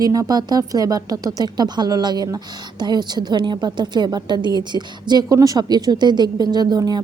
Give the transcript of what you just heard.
পুদিনা পাতার ফ্লেভারটা তত একটা ভালো লাগে না, তাই হচ্ছে ধনিয়া পাতার ফ্লেভারটা দিয়েছি। যে কোনো সব কিছুতেই দেখবেন যে ধনিয়া।